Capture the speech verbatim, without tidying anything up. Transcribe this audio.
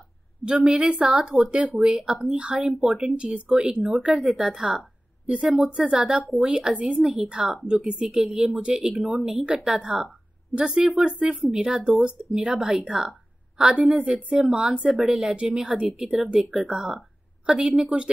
जो मेरे साथ होते हुए अपनी हर इम्पोर्टेंट चीज़ को इग्नोर कर देता था, जिसे मुझसे ज़्यादा कोई अजीज़ नहीं था, जो किसी के लिए मुझे इग्नोर नहीं करता था, जो सिर्फ और सिर्फ मेरा दोस्त, मेरा भाई था। हादी ने जिद से मान से बड़े लहजे में हदीद की तरफ देखकर कहा। हदीद ने कुछ।